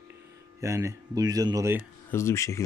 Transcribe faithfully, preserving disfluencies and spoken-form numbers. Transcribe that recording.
Yani bu yüzden dolayı hızlı bir şekilde.